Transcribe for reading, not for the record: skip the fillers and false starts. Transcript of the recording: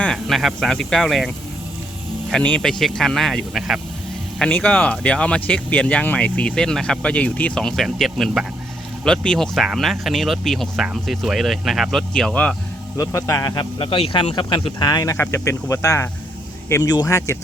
นะครับ39 แรง คันนี้ไปเช็คคันหน้าอยู่นะครับ คันนี้ก็เดี๋ยวเอามาเช็คเปลี่ยนยางใหม่4เส้นนะครับ ก็จะอยู่ที่ 270,000 บาท รถปี 63 นะ คันนี้รถปี 63 สวยๆเลยนะครับ รถเกี่ยวก็รถพ่อตาครับ แล้วก็อีกคันครับ คันสุดท้ายนะครับ จะเป็นคูโบต้า MU